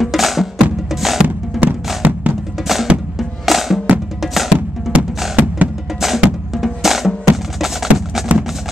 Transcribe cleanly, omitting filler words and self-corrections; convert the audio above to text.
(no speech)